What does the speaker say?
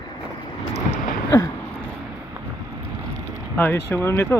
Ayos yung ano nito.